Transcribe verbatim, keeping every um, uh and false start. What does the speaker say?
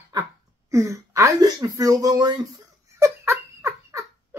I didn't feel the length.